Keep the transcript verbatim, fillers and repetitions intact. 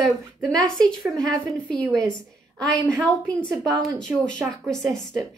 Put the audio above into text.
So the message from heaven for you is, I am helping to balance your chakra system.